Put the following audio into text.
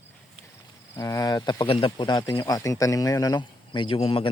At napaganda po natin yung ating tanim ngayon, ano. Medyo maganda.